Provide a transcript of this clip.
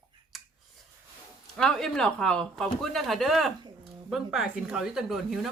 เอาอิ่มแล้วเขาขอบคุณนะคะเด้อ เบิ่งป้ากินข้าวอยู่ตังโดนหิวน้ำ